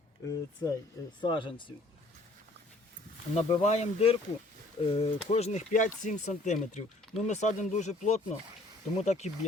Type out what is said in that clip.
Цей саджанців. Набиваємо дирку кожних 5-7 см. Ну, ми садимо дуже плотно, тому так і б'є.